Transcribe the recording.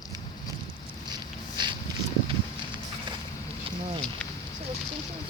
Начинаем. Все, больше ничего.